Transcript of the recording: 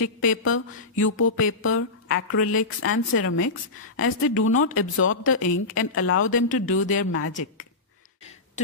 Paper, Yupo paper, acrylics and ceramics, as they do not absorb the ink and allow them to do their magic. To